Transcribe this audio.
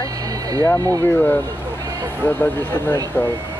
Ja mówiłem, że będzie się mental.